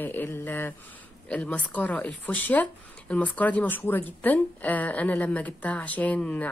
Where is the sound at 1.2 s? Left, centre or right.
Centre.